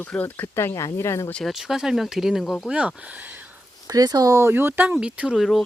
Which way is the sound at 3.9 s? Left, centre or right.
Right.